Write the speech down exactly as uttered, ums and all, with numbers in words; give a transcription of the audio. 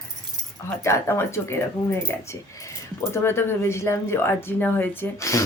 হঠাৎ আমার চোখে এরকম হয়ে গেছে। প্রথমে তো ভেবেছিলাম যে অর্জিনা হয়েছে।